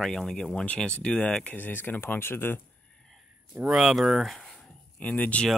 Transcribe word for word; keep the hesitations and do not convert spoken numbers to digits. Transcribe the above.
You only get one chance to do that because it's gonna puncture the rubber in the gel.